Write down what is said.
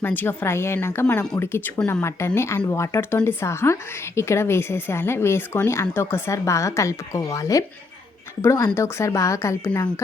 మంచిగా ఫ్రై అయినాక మనం ఉడికించుకున్న మటన్ని అండ్ వాటర్తో సహా ఇక్కడ వేసేసేయాలి. వేసుకొని అంత ఒకసారి బాగా కలుపుకోవాలి. ఇప్పుడు అంతా ఒకసారి బాగా కలిపినాక.